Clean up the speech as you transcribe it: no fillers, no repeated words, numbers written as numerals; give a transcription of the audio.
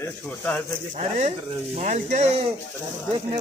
छोटा है सर ये। अरे माल क्या है, देखने।